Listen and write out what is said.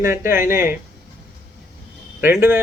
అంటే ఆయనే 2000.